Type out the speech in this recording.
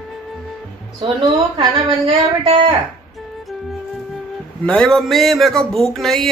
सोनू, खाना बन गया बेटा? नहीं मम्मी, मेरे को भूख नहीं।